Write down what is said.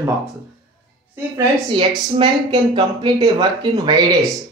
Box. See friends, X men can complete a work in Y days.